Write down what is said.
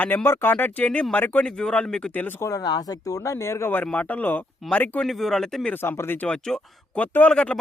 ఆ number contact చేయండి. మరికొన్ని వివరాలు మీకు తెలుసుకోవాలని ఆసక్తి ఉన్నా నేరుగా వారి మాటల్లో మరికొన్ని వివరాలు అయితే మీరు సంప్రదించవచ్చు. కొత్త వాళ్ళకి అట్లా.